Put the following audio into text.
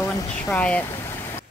I want to try it.